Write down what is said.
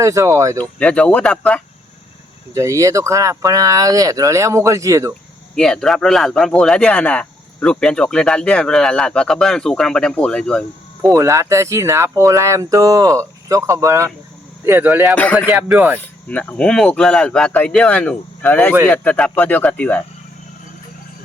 છે હોય તો. લે જવું હોય તાપવા. જઈએ તો ખરા, પણ આ હેદરો લે મોકલજીએ તો. એ હેદરો આપણે લાલભાન ફોલા દેવાના, રૂપિયા ચોકલેટ આલી દે આપણે લાલભા, ખબર ને છોકરા બધા ફોલાઈ જોયું. ફોલા તો શી ના ફોલા એમ તો ચો ખબર, એ તો લે મોકલજે આપ્યો. ના, હું મોકલા લાલભા કહી દેવાનું થડે છે અત્યારે તાપવા દો કતી વાર.